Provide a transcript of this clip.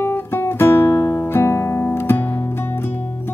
(no speech)